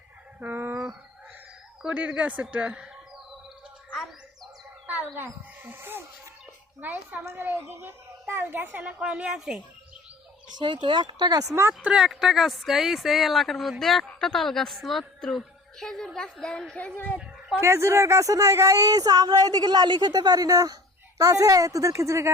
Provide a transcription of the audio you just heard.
ও, কড়ির গাছ এটা। আর তাল গাছ দেখছেন গাইস, আমাদের এদিকে তাল গাছ অনেক কমই আছে। সেই তো একটা গাছ, মাত্র একটা গাছ গাইস, এই এলাকার মধ্যে একটা তাল গাছ মাত্র। খেজুর গাছ দেখেন, খেজুরের গাছও নাই গাইস, আমরা এদিকে লালি খেতে পারি না। আছে তোদের খেজুরের গাছ?